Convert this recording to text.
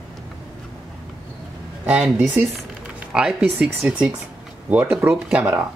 And this is IP66 waterproof camera.